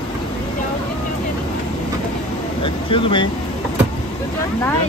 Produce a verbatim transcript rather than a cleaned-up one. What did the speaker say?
Excuse me. Nice.